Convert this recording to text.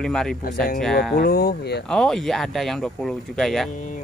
Ada saja. Yang 20 ya. Oh iya, ada yang 20 juga ya. Ini.